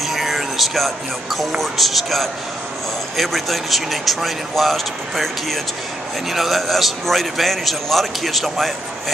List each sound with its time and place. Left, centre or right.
0.0 s speech: centre